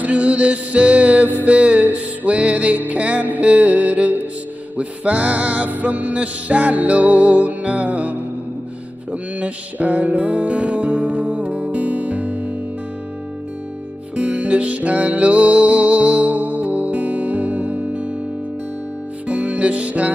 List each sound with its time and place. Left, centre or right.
0.0 s music: right
9.4 s music: right
14.1 s music: right
19.2 s music: right